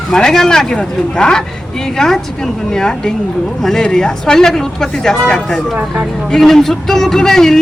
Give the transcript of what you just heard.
ಮಳೆಗಾಲ ಆಗಿರೋದ್ರಿಂದ ಈಗ ಚಿಕನ್ ಗುನ್ಯಾ, ಡೆಂಗು, ಮಲೇರಿಯಾ ಸೊಳ್ಳೆಗಳ ಉತ್ಪತ್ತಿ ಜಾಸ್ತಿ ಆಗ್ತಾ ಇದೆ. ಈಗ ನಿಮ್ಮ ಸುತ್ತಮುತ್ತಲೇ.